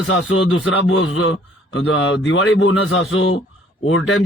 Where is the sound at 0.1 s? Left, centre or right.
Left.